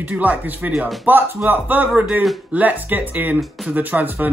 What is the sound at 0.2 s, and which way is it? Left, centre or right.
Speech, right.